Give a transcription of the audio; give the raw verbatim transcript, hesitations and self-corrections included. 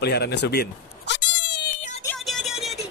Peliharaannya Subin. Odi, Odi, Odi, Odi, Odi, Odi.